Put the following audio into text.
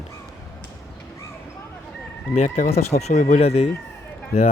আমি একটা কথা সবসময় বলে দিই যে।